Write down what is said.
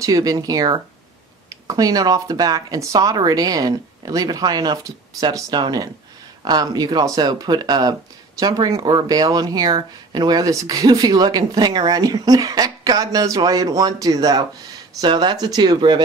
Tube in here, clean it off the back and solder it in and leave it high enough to set a stone in. You could also put a jump ring or a bail in here and wear this goofy looking thing around your neck. God knows why you'd want to though. So that's a tube rivet.